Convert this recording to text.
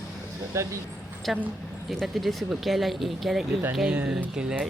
Sebab tadi Macam dia kata dia sebut KLIA, KLIA, Dia tanya KLIA. KLIA.